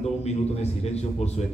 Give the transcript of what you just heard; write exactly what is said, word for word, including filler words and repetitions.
Un minuto de silencio por su.